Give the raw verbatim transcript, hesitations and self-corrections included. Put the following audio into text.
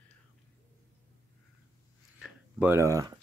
But uh,